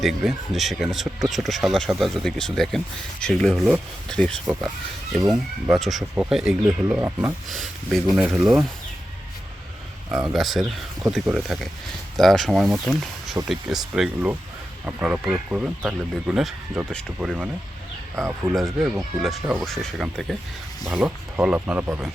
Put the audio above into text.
দেখবেন যে সেখানে ছোট্ট ছোট সাদা সাদা যদি কিছু দেখেন, সেগুলো হলো থ্রিপস পোকা এবং বা চোষক পোকা। এগুলো হলো আপনার বেগুনের হলো গাছের ক্ষতি করে থাকে। তা সময় মতন সঠিক স্প্রেগুলো আপনারা প্রয়োগ করবেন, তাহলে বেগুনের যথেষ্ট পরিমাণে ফুল আসবে এবং ফুল আসলে অবশ্যই সেখান থেকে ভালো ফল আপনারা পাবেন।